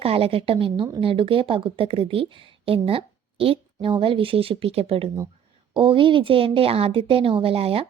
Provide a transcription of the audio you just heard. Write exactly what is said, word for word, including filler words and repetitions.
കാലഘട്ടമെന്നും നെടുകെ പകുത്ത കൃതി എന്ന് ഈ നോവൽ വിശേഷിപ്പിക്കപ്പെടുന്നു. ഒ വി വിജയന്റെ ആദ്യത്തെ നോവലായ.